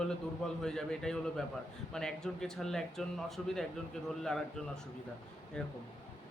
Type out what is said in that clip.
হলে দুর্বল হয়ে যাবে, এটাই হলো ব্যাপার। মানে একজনকে ছাড়লে একজন অসুবিধা, একজনকে ধরলে আর একজন অসুবিধা, এরকম।